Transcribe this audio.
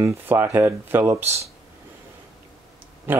Flathead, Phillips.